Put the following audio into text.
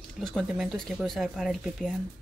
Los condimentos que voy a usar para el pipián.